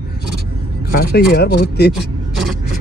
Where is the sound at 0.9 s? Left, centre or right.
Left.